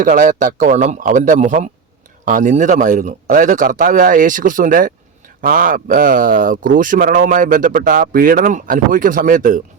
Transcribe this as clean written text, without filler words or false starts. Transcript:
കളയത്തക്കവണ്ണം അവന്റെ മുഖം നിന്ദിതമായിരുന്നു. അതായത് കർത്താവായ യേശുക്രിസ്തുവിന്റെ ആ ക്രൂശ് മരണവുമായി ബന്ധപ്പെട്ട ആ പീഡനം അനുഭവിക്കുന്ന സമയത്ത്.